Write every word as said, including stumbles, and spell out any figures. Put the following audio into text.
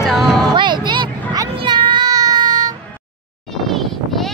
월드 안녕. 이제.